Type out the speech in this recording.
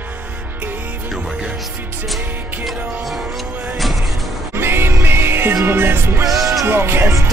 You're my guest. You will never be as strong as.